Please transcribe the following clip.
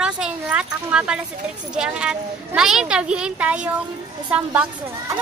Araw sa inyo lahat. Ako nga pala si Trixie J. At may interviewin tayong isang boxer. Ano